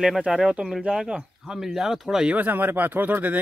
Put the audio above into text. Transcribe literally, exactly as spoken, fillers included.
लेना चाह रहे हो तो मिल जाएगा? हाँ मिल जाएगा, थोड़ा ही वैसे हमारे पास, थोड़ा थोड़ा दे देंगे।